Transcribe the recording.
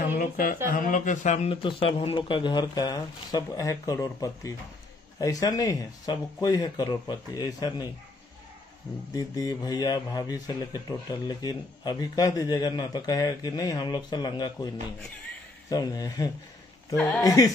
हम लोग के सामने तो सब हम लोग का घर का सब है करोड़पति, ऐसा नहीं है सब कोई है करोड़पति, ऐसा नहीं, दीदी भैया भाभी से लेके टोटल। लेकिन अभी कह दीजिएगा ना तो कहेगा कि नहीं हम लोग से लंगा कोई नहीं है, समझे। तो।